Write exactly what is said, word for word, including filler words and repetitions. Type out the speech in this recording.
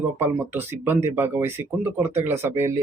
ಗೋಪಾಲ್ ಮತ್ತು ಸಿಬ್ಬಂದಿ ಭಾಗವಹಿಸಿ ಕುಂದುಕೊರತೆಗಳ ಸಭೆಯಲ್ಲಿ.